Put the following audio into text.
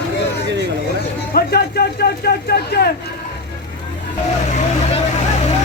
হচ্ছে হচ্ছে হচ্ছে হচ্ছে হচ্ছে হচ্ছে।